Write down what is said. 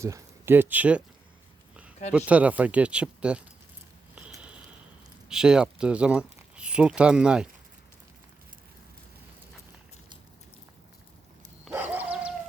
Geçi bu tarafa geçip de şey yaptığı zaman Sultan Nine.